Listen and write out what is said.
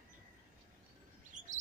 (no speech)